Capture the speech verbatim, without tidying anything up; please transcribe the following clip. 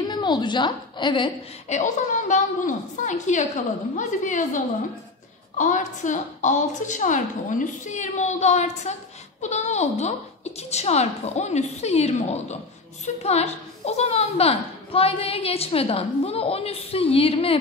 Mi olacak? Evet. E, o zaman ben bunu sanki yakaladım. Hadi bir yazalım. Artı altı çarpı on üssü yirmi oldu artık. Bu da ne oldu? iki çarpı on üssü yirmi oldu. Süper. O zaman ben paydaya geçmeden bunu on üssü yirmi.